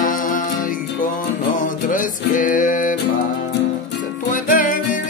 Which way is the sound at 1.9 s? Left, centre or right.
Left.